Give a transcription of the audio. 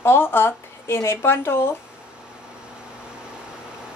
All up in a bundle.